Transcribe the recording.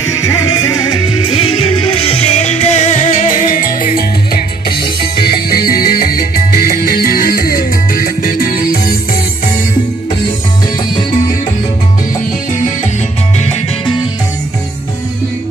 Rasa ingin berdendang.